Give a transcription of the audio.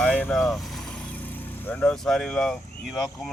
ఆయన రెండవసారి ఈ లోకంలో.